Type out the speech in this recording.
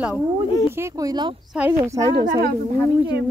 খেয়ে কইলাও। Side side.